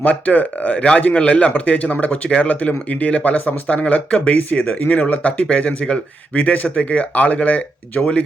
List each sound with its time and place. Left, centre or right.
0.0 s speech: left
4.4 s speech: left
6.3 s speech: left